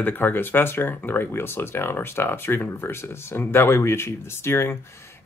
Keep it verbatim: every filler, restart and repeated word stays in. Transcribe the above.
The car goes faster and the right wheel slows down or stops or even reverses. And that way we achieve the steering.